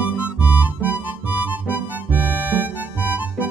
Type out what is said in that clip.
(no speech)